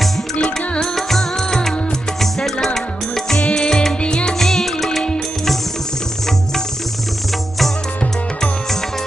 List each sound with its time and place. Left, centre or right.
0.4 s music: centre
4.4 s music: centre